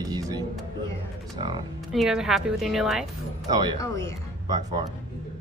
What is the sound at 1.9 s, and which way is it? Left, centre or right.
A woman's voice, centre.